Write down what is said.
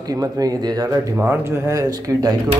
कीमत में ये दिया जा रहा है। डिमांड जो है इसकी 2.5 करोड़।